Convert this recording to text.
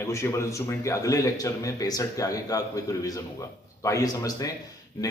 Negotiable instrument के अगले lecture में पेसेट के आगे का क्विक रिवीजन होगा। तो आइए समझते हैं।